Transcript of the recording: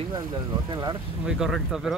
El del lote, Lars. Muy correcto, pero.